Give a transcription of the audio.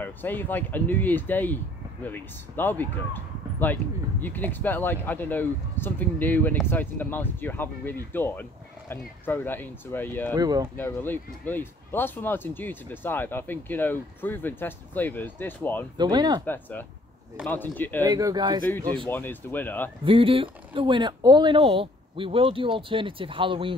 Say like a New Year's Day release. That'll be good. Like, you can expect, like, I don't know, something new and exciting that Mountain Dew haven't really done, and throw that into a We will. You know, release. But that's for Mountain Dew to decide. I think, you know, proven, tested flavors. This one, the winner, is better. Mountain Dew. There you go, guys. The Voodoo one is the winner. Voodoo, the winner. All in all, we will do alternative Halloween.